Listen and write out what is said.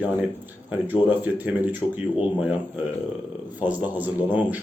Yani hani coğrafya temeli çok iyi olmayan, fazla hazırlanamamış.